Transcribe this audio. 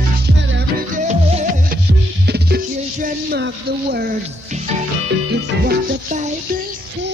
And every day. Children, mark the words. It's what the Bible says.